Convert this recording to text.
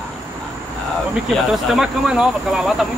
Ô, Miquinho, mas você tem uma cama nova, aquela lá tá muito.